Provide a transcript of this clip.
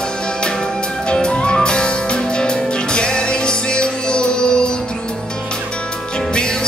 Que querem ser o outro, que pensam.